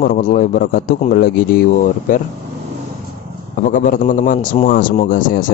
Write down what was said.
Warahmatullahi wabarakatuh. Kembali lagi di Wow Repair. Apa kabar teman-teman semua? Semoga sehat-sehat.